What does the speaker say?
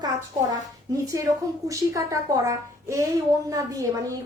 কাজ করা, নিচে এরকম কুশি কাটা করা, এই ওড়না দিয়ে মানে।